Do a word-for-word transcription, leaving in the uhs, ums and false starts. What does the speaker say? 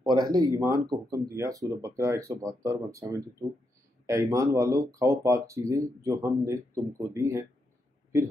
और अहले ईमान को हुक्म दिया, सूरह बकरा एक सौ बहत्तर one seventy two, ए ईमान वालो, खाओ पाक चीज़ें जो हमने तुमको दी हैं, फिर।